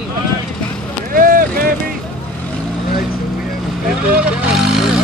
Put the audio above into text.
Yeah, baby. All right, so we have a